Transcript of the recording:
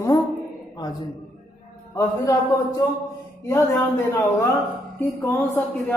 समूह आजन। और फिर आपको बच्चों यह ध्यान देना होगा कि कौन सा क्रिया।